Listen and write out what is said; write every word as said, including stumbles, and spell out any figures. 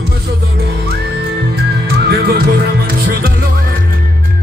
Devo ancora mangio da loro.